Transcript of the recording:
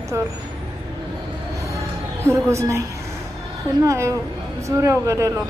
ወር እርጉዝ ነኝ እና ዙሪያው ገደል።